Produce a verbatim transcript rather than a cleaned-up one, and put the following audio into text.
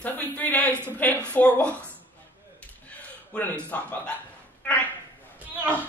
Took me three days to paint four walls. We don't need to talk about that. All right.